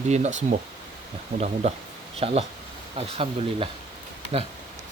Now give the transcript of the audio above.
Dio nok sembuh. Nah, mudoh-mudoh. Insya-Allah. Alhamdulillah. Nah.